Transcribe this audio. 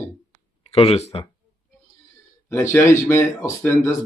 Korzysta. Lecieliśmy Ostendes.